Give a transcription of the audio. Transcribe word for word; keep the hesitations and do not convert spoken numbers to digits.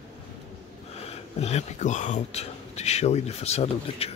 And let me go out to show you the facade of the church.